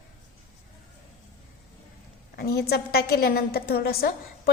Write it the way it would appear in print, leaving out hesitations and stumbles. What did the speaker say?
आणि हे चपटा केल्यानंतर थोडंसं.